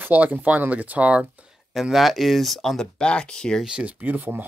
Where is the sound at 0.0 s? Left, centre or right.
Right.